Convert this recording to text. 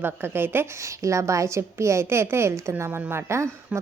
బక్కకైతే ఇలా బాయ్ చెప్పి అయితే వెళ్తున్నాం అనమాట.